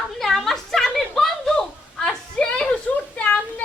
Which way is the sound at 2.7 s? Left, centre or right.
Left.